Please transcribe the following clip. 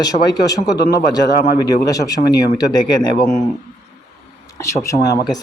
সবাইকে অসংখ্য ধন্যবাদ যারা আমার ভিডিওগুলো সবসময় নিয়মিত দেখেন এবং সবসময় আমাকে।